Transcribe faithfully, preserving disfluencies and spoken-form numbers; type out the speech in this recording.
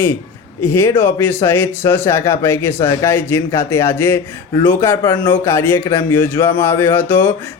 હેડ office સહિત છ શાખા પૈકી સહકારી જીન ખાતે આજે લોકાર્પણનો કાર્યક્રમ યોજવામાં આવ્યો હતો.